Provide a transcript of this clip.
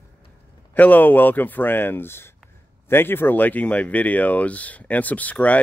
Hello, welcome friends. Thank you for liking my videos and subscribing.